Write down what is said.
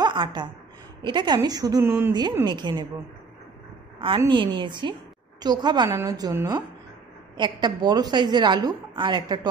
আটা। এটাকে আমি শুধু নুন দিয়ে মেখে নেব। আর নিয়ে নিয়েছি চোখা বানানোর জন্য একটা বড় সাইজের আলু আর একটা।